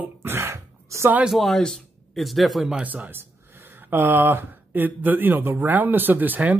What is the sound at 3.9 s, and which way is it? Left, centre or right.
Speech, right.